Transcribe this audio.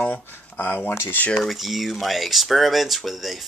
I want to share with you my experiments with a